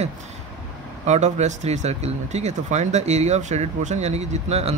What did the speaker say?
Out of rest 3 circle में, ठीक है। तो find the area of shaded portion, यानी कि जितना।